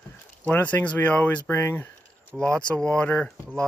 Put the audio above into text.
One of the things we always bring, lots of water,